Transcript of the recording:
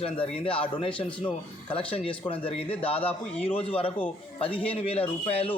జరిగింది. ఆ డొనేషన్స్ను కలెక్షన్ చేసుకోవడం జరిగింది. దాదాపు ఈ రోజు వరకు 15,000 రూపాయలు.